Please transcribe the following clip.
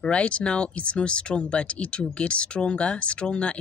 Right now it's not strong, but it will get stronger, stronger.